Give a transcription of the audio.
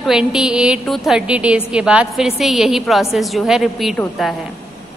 28 to 30 days के बाद फिर से यही प्रोसेस जो है रिपीट होता है।